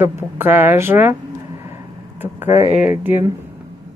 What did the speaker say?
Да покажа. Тук е един.